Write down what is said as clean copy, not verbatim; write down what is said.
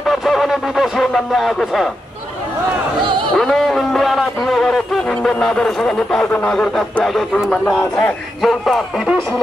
पर्छ, उनी विदेशी हुन् भन्ने आएको छ। उनी इन्डियामा बिहे गरेको इन्डियन नागरिकसँग नेपालको नागरिकता त्यागेकी हुन् भन्ने आएको छ। एउटा विदेशी।